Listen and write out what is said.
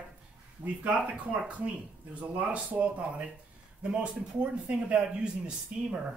We've got the car clean. There's a lot of salt on it. The most important thing about using the steamer